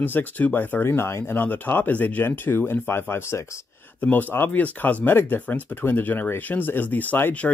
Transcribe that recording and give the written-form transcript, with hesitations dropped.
7.62 by 39, and on the top is a Gen 2 in 5.56. The most obvious cosmetic difference between the generations is the side cherry.